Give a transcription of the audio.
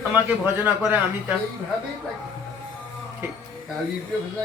আমাকে ভজনা করে আমি তা এইভাবেই তাকে ঠিক। কালী।